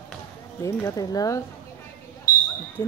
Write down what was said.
Điểm Võ Thị Lớ.